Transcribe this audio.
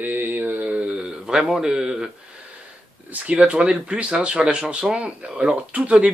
Et vraiment ce qui va tourner le plus, hein, sur la chanson. Alors tout au début.